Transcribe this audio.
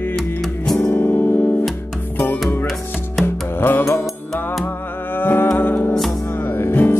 For the rest of our lives.